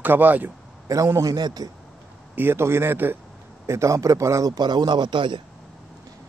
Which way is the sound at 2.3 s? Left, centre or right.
Right.